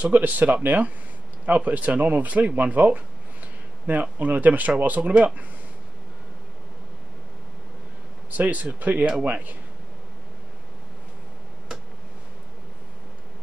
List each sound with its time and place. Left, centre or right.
0.1 s speech: right
8.3 s speech: right